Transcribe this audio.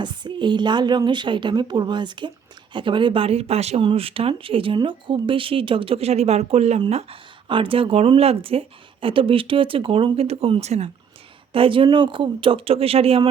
এই লাল রঙের শাড়িটা আমি পরবো আজকে। একেবারে বাড়ির পাশে অনুষ্ঠান, সেই জন্য খুব বেশি ঝকঝকে শাড়ি বার করলাম না। আর যা গরম লাগছে, এত বৃষ্টি হচ্ছে, গরম কিন্তু কমছে না, তাই জন্য খুব চকচকে শাড়ি আমার।